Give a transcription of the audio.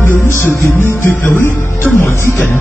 Đến sự tiện nghi tuyệt đối trong mọi khía cạnh.